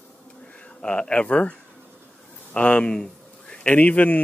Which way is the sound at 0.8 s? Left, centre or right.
Left.